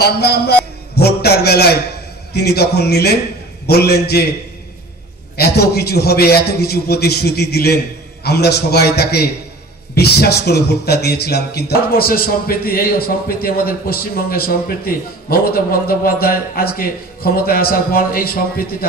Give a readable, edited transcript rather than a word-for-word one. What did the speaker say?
আমরা ভোটটার বেলায় তিনি তখন নিলেন, বললেন যে এত কিছু হবে, এত কিছু প্রতিশ্রুতি দিলেন, আমরা সবাই তাকে বিশ্বাস করে ভোটটা দিয়েছিলাম, কিন্তু ভারতবর্ষের সম্প্রীতি, এই সম্প্রীতি আমাদের পশ্চিমবঙ্গের সম্প্রীতি। মমতা বন্দ্যোপাধ্যায় আজকে ক্ষমতায় আসার পর এই সম্প্রীতিটা।